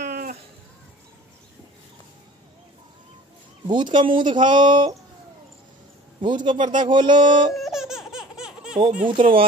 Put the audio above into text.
भूत का मुंह दिखाओ, भूत का पर्दा खोलो। ओ भूत रवा।